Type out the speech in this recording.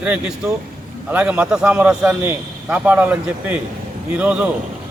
వ్యతిరేకిస్తూ అలాగే మత సామరస్యాన్ని కాపాడాలని చెప్పి ఈరోజు.